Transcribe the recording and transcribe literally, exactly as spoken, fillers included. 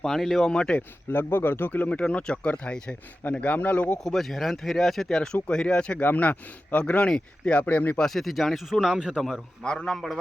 પાણી લેવા માટે લગભગ અડધો કિલોમીટરનો ચક્કર થાય છે અને ગામના લોકો ખૂબ જ હેરાન થઈ રહ્યા છે. ત્યારે શું કહી રહ્યા છે ગામના અગ્રણી તે આપણે એમની પાસેથી જાણીશું. શું નામ છે તમારું? મારું નામ બળવંત.